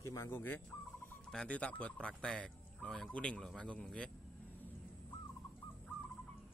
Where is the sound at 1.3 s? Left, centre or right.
Centre.